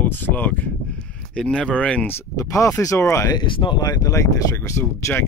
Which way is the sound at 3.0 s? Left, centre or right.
Left.